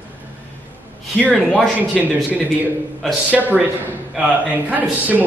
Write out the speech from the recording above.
Here in Washington, there's going to be a separate and kind of similar.